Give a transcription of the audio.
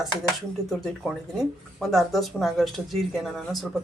ಇದೆ ಶುಂಠಿ ತುರಿದು ಇಟ್ಕೊಂಡಿದ್ದೀನಿ. ಒಂದು ಅರ್ಧ ಸ್ಪೂನ್ ಆಗೋಷ್ಟು ಜೀರಿಗೆನ ನಾನು ಸ್ವಲ್ಪ.